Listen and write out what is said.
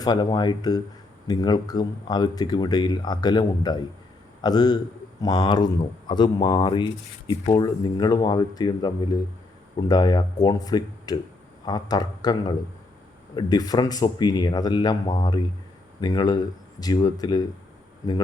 ഫലമായിട്ട് നിങ്ങൾക്കും ആ വ്യക്തിക്കുമിടയിൽ അകലമുണ്ടായി. അത് മാറുന്നു. അത് മാറി ഇപ്പോൾ നിങ്ങളും ആ വ്യക്തിയും തമ്മിൽ ഉണ്ടായ കോൺഫ്ലിക്റ്റ്, ആ തർക്കങ്ങൾ, ഡിഫറൻസ് ഒപ്പീനിയൻ, അതെല്ലാം മാറി നിങ്ങൾ ജീവിതത്തിൽ നിങ്ങൾ.